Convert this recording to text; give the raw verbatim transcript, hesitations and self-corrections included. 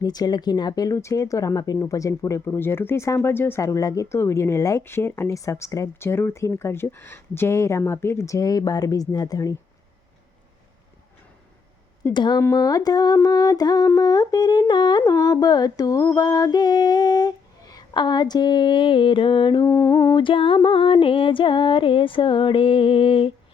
નીચે લખીને આપેલું છે. તો રામાપીરનું ભજન પૂરેપૂરું જરૂરથી સાંભળજો. સારું લાગે તો વિડીયોને લાઇક, શેર અને સબસ્ક્રાઈબ જરૂરથી કરજો. જય રામાપીર, જય બારબીજના ધણી. ધમ ધમ ધમ પીરના નોબતું વાગે, આજે રણુ જામાને જ્યારે સડે.